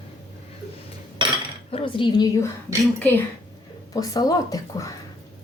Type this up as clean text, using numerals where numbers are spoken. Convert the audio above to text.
Розрівнюю білки по салатику.